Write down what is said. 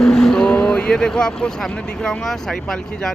तो ये देखो आपको सामने दिख रहा होगा साई पालकी जा।